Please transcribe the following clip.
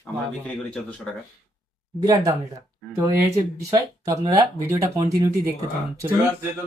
আমরা বিক্রি করি 1400 টাকা। বিরাট দাম এটা। তো এই হচ্ছে বিষয়। তো আপনারা ভিডিওটা কন্টিনিউটি দেখতে থাকুন। চলুন।